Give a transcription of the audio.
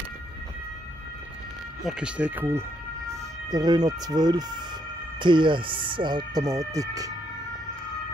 Das ist sehr cool. Der Renault 12 TS Automatik.